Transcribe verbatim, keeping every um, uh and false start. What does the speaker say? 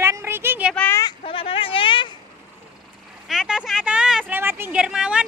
Jalan mriki nggih, Pak. Bapak-bapak nggih. Ngatos-ngatos lewat pinggir mawon.